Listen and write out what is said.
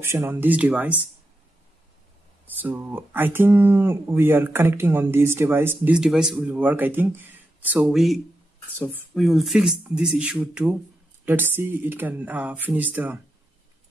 Option on this device. So I think we are connecting on this device. This device will work, I think. So we will fix this issue too. Let's see it can finish the.